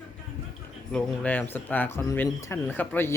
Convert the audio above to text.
โรงแรมสตาร์คอนเวนชั่นนะครับระย